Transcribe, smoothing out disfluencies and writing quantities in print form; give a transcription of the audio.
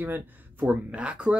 For macro.